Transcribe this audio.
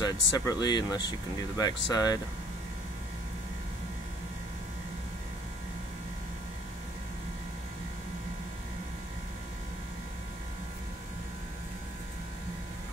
Side separately, unless you can do the back side.